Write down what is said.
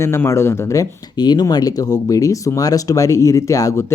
ಮಾಡೋದು ಅಂತಂದರೆ ಏನು ಮಾಡಲಿಕ್ಕೆ ಹೋಗಬೇಡಿ. ಸುಮಾರಷ್ಟು ಬಾರಿ ಈ ರೀತಿ ಆಗುತ್ತೆ.